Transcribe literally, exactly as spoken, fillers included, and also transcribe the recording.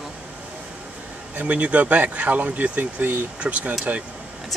And when you go back, how long do you think the trip's going to take?